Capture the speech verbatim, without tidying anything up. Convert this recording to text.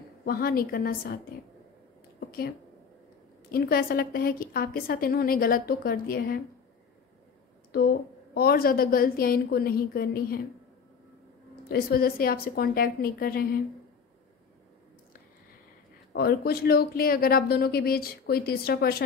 वहाँ नहीं करना चाहते। ओके, इनको ऐसा लगता है कि आपके साथ इन्होंने गलत तो कर दिया है, तो और ज़्यादा गलतियाँ इनको नहीं करनी हैं, तो इस वजह से आपसे कांटेक्ट नहीं कर रहे हैं। और कुछ लोगों के लिए अगर आप दोनों के बीच कोई तीसरा पर्सन।